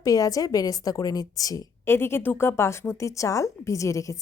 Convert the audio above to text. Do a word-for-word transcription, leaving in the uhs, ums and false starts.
পেঁয়াজের বেরেস্তা করে নিচ্ছি। এদিকে দু কাপ বাসমতি চাল ভিজিয়ে রেখেছি।